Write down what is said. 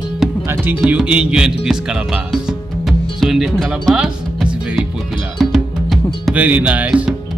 I think you enjoyed this calabash. So in the calabash, it's very popular, very nice.